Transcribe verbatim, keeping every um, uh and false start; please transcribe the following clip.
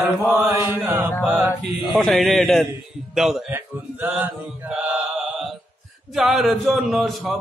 ময়না পাখি সমস্যা এটা এটা দেওয়া যায়। এখন জানি কার, যার জন্য সব।